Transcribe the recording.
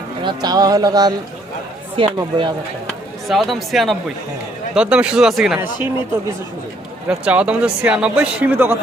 এটা চাওয়া হলো গান 96,000 টাকা। চাওয়া দাম 96। দরদামের সুযোগ আছে কিনা? হ্যাঁ, সীমিত কিছু সুযোগ। এটা চাওয়া দাম হচ্ছে 96, সীমিত কথা।